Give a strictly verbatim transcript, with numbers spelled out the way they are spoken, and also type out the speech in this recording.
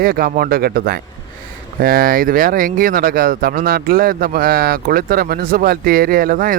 Compound கட்டுதான். இது வேறு எங்கேயும் நடக்காது. தமிழ்நாட்டில் இந்த குளித்தறை முனிசிபாலிட்டி ஏரியாவில் தான்.